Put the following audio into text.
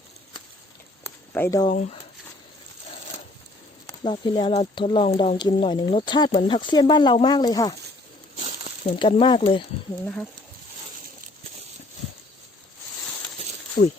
ไปดอง รอบที่แล้วเราทดลองดองกินหน่อยหนึ่งรสชาติเหมือนผักเสี้ยนบ้านเรามากเลยค่ะ เหมือนกันมากเลยนะคะ อุ้ย